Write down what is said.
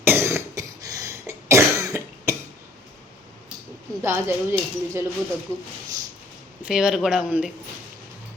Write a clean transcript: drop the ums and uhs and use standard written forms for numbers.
బాగా జలుబు చేసింది, జలుబు దగ్గు ఫీవర్ కూడా ఉంది.